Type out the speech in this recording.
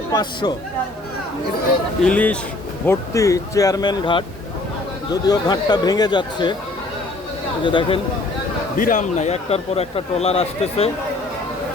500। ইলিশ ভর্তি চেয়ারম্যান ঘাট, যদিও ঘাটটা ভেঙে যাচ্ছে। এই যে দেখেন, বিরাম নাই, একটার পর একটা ট্রলার আসতেছে।